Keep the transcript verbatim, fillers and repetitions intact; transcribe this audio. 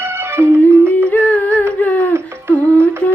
చల్లని రోజా ఓ.